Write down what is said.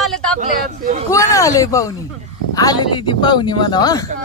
आलेत आपल्या. कोण आले पाहुणी? आले ती पाहुणी म्हणा.